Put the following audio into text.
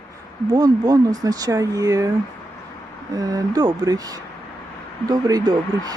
Bon, bon означає добрий. Добрий, добрий.